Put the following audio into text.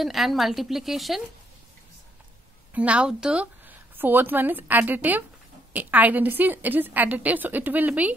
And multiplication. Now the fourth one is additive identity. It is additive, so it will be